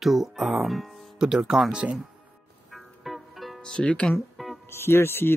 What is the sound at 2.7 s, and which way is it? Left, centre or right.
Music, centre.